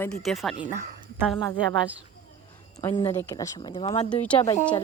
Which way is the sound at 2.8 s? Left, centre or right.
Centre.